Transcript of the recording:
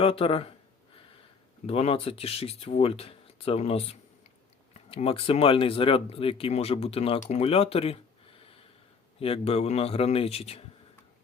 Акумулятора 12,6 вольт. Це у нас максимальний заряд, який може бути на акумуляторі. Якби воно граничить.